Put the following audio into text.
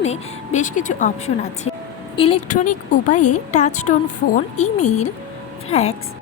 বেশ কিছু অপশন আছে। ইলেকট্রনিক উপায়ে touch tone phone, email, fax.